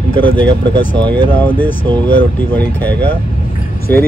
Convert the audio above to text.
घर जाएगा पड़का सोएंगे आराम दे, सो गया, रोटी पानी खाएगा, सवेरे।